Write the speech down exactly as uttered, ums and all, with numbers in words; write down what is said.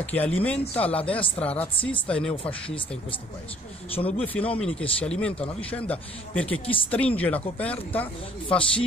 Che alimenta la destra razzista e neofascista in questo paese. Sono due fenomeni che si alimentano a vicenda, perché chi stringe la coperta fa sì.